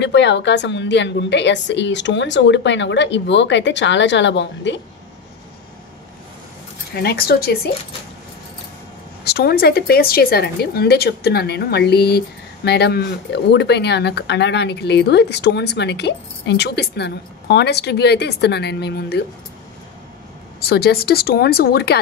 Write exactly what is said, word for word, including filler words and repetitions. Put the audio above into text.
ఊడిపోయే అవకాశం ఉంది అనుకుంటే ఎస్, ఈ స్టోన్స్ ఊడిపోయినా కూడా ఈ వర్క్ అయితే చాలా చాలా బాగుంది. నెక్స్ట్ వచ్చేసి స్టోన్స్ అయితే పేస్ట్ చేశారండి, ముందే చెప్తున్నాను నేను, మళ్ళీ మేడం ఊడిపోయినాయి అన అనడానికి లేదు. ఇది స్టోన్స్ మనకి నేను చూపిస్తున్నాను, హానెస్ట్ రివ్యూ అయితే ఇస్తున్నాను నేను మీ ముందు. So just stones ఊరికే.